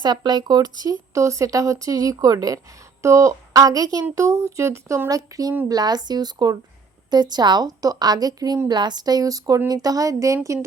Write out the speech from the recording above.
Apply করছি, তো সেটা হচ্ছে রিকোডের। তো আগে কিন্তু যদি তোমরা cream blush use করতে চাও তো আগে ক্রিম ব্লাশটা ইউজ করে নিতে হয়, দেন কিন্তু।